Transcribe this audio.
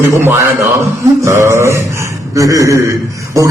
Ko mwae no.